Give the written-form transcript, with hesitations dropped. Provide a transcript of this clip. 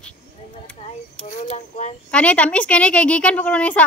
Ay, malakaay, puro lang kwan. Kani tamis kani kay gikan pa kuno ni sa.